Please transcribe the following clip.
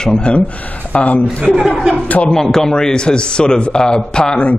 On him. Todd Montgomery is his sort of partner in